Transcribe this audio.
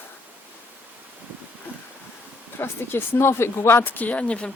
Plastik jest nowy, gładki. Ja nie wiem,